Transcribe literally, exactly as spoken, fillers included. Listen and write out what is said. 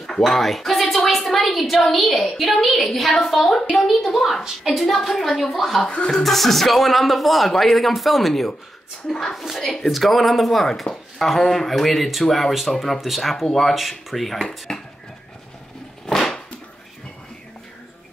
Why? Because it's a waste of money. You don't need it. You don't need it. You have a phone. You don't need the watch. And do not put it on your vlog. This is going on the vlog. Why do you think I'm filming you? Do not put it. It's going on the vlog. At home, I waited two hours to open up this Apple Watch. Pretty hyped.